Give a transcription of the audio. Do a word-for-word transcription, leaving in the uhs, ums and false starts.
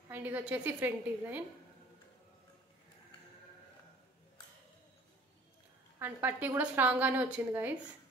And ఇది వచ్చేసి front design. And పట్టి కూడా స్ట్రాంగ్గానే వచ్చింది గైస్.